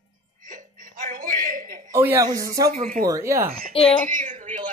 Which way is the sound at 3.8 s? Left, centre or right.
Left.